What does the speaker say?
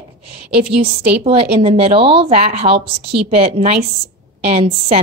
If you staple it in the middle, that helps keep it nice and centered.